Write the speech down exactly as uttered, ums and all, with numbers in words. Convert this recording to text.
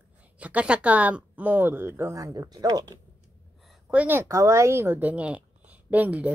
サカサカモールドなんですけど、これね、かわいいのでね、便利です。